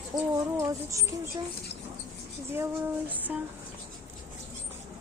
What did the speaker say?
О, розочки вже з'явилися.